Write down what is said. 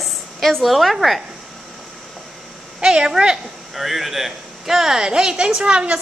Is little Everett. Hey, Everett. How are you today? Good. Hey, thanks for having us.